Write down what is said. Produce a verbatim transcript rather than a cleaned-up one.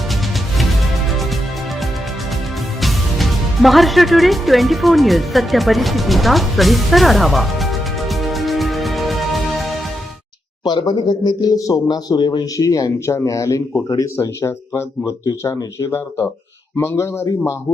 Maharashtra Today twenty four news, सत्य परिस्थितीचा सविस्तर आढावा. परभणी घटनेतील सोमनाथ सूर्यवंशी यांच्या न्यायालयीन कोठडीत संशयास्पद मृत्यूच्या निषेधार्थ मंगळवारी माहूर.